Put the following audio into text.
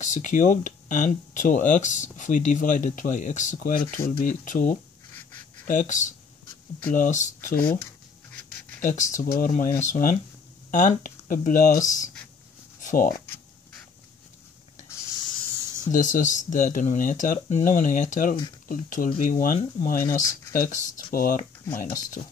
X cubed and 2x, if we divide it by x squared, it will be 2x plus 2x to power minus 1 and plus 4. This is the denominator. Numerator, it will be 1 minus x to power minus 2.